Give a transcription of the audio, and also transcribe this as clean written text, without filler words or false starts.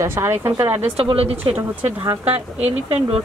আর এখানকার অ্যাড্রেসটা বলে দিচ্ছি, এটা হচ্ছে ঢাকা এলিফ্যান্ট রোড।